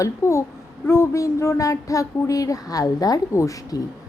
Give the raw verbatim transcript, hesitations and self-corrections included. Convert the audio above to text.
গল্প রবীন্দ্রনাথ ঠাকুরের হালদার গোষ্ঠী।